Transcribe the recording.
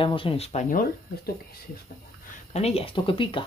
En español, ¿esto qué es en español? Canella, esto que pica.